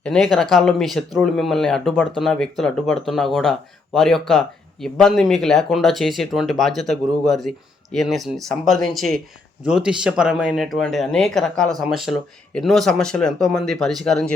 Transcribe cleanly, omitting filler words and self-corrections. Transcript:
అనేక రకాల్లో మీ శత్రువులు మిమ్మల్ని అడ్డుపడుతున్నా, వ్యక్తులు అడ్డుపడుతున్నా కూడా వారి యొక్క ఇబ్బంది మీకు లేకుండా చేసేటువంటి బాధ్యత గురువు గారిది. ఈయన్ని సంప్రదించి జ్యోతిష్యపరమైనటువంటి అనేక రకాల సమస్యలు, ఎన్నో సమస్యలు ఎంతోమంది పరిష్కారం.